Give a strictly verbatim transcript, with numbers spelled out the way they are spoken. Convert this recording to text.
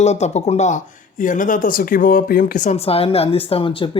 తప్పకుండా ఈ అన్నదాత సుఖీభవ, పిఎం కిసాన్ సాయాన్ని అందిస్తామని చెప్పి.